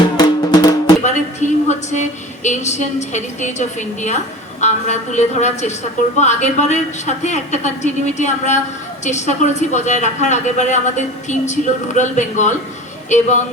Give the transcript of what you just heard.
এবারের থিম হচ্ছে ancient heritage of India. আমরা তুলে ধরার চেষ্টা করব। আগেরবারের সাথে একটা কন্টিনিউইটি আমরা চেষ্টা করেছি বজায় রাখার। আগেরবারে আমাদের থিম ছিল রুরাল বেঙ্গল এবং